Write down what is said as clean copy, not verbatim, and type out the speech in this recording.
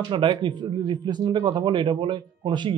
আপনার ডাইরেক্ট রিপ্লেসমেন্টের কথা বলে, এটা বলে কোনো।